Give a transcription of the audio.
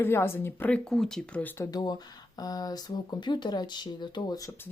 Прив'язані, прикуті просто до свого комп'ютера чи до того, щоб